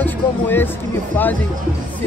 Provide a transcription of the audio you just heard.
Como esse que me fazem ser.